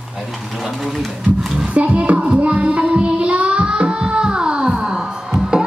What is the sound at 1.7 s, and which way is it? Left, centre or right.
Child singing, right.